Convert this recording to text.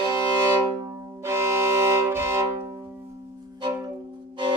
(no speech)